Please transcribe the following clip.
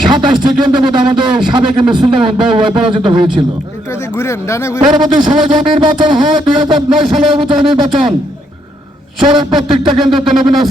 27টি কেন্দ্রের মধ্যে আমাদের সাবেক এমপি সুলতান বাবু পরাজিত হয়েছিল। পরবর্তী সময় যখন নির্বাচন হয় 2009 সালে উপজেলা নির্বাচন, চরের প্রত্যেকটা কেন্দ্রতে নবীন।